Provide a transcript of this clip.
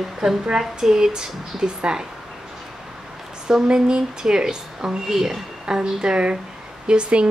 Complected design. So many tears on here, and using